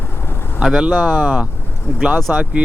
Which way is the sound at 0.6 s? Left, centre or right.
Centre.